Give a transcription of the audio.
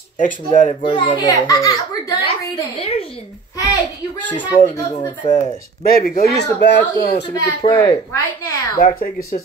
Expedited version I've ever heard. We're done reading. The version. Hey, do you really have to She's supposed to be going fast. Baby, go use the bathroom so we can pray. Right now. Doc, take your sister.